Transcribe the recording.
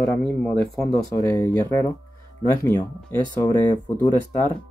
Ahora mismo de fondo sobre Guerrero no es mío, es sobre Future Star.